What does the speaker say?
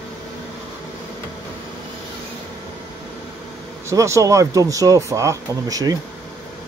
So that's all I've done so far on the machine.